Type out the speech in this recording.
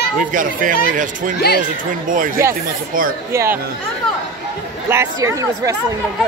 We've got a family that has twin girls and twin boys, 18 months apart. Yeah. Last year he was wrestling the